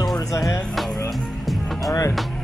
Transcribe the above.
Orders I had. Oh, really? All right.